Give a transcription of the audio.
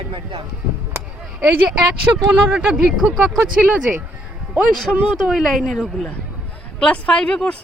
এই যে 115টা ভিক্ষুক কক্ষ ছিল যে, ওই সম্ভবত ওই লাইনের ওগুলা। ক্লাস 5-এ পড়।